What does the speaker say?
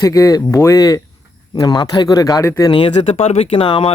থেকে বয়ে মাথায় করে গাড়িতে নিয়ে যেতে পারবে কিনা আমার।